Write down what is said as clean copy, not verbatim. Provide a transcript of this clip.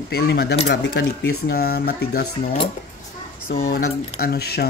Tiil ni Madam, grabe ka nipis nga matigas, no? So, nag, ano siya.